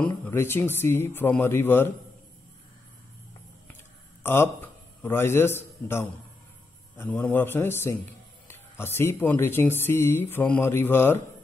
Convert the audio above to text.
Reaching sea from a river, up, rises, down. And one more option is sink. A ship on reaching sea from a river.